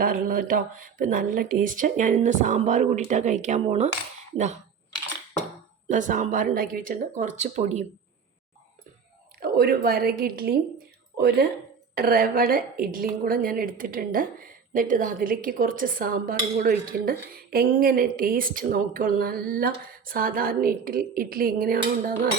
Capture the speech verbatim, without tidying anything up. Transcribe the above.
റുള്ളത് കേട്ടോ. അപ്പം നല്ല ടേസ്റ്റ്. ഞാനിന്ന് സാമ്പാർ കൂട്ടിയിട്ടാണ് കഴിക്കാൻ പോണത്. ഇതാ ഇതാ സാമ്പാർ ഉണ്ടാക്കി വെച്ചിട്ടുണ്ട്. കുറച്ച് പൊടിയും ഒരു വരക് ഇഡ്ഡലിയും ഒരു റവയുടെ ഇഡ്ഡലിയും കൂടെ ഞാൻ എടുത്തിട്ടുണ്ട്. എന്നിട്ട് ഇത് അതിലേക്ക് കുറച്ച് സാമ്പാറും കൂടെ ഒഴിക്കുന്നുണ്ട്. എങ്ങനെ ടേസ്റ്റ് നോക്കിക്കോളൂ. നല്ല സാധാരണ ഇഡ്ഡലി ഇഡ്ഡലി എങ്ങനെയാണോ ഉണ്ടാകുന്നത്.